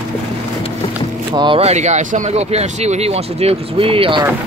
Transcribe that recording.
Alrighty guys, so I'm gonna go up here and see what he wants to do because we are